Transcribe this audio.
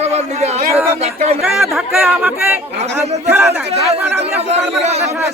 ধাক্কায় ধাক্কায় আমাকে ঠেলা দেয়। বারবার আমি আসি, বারবার আমাকে ঠেলা।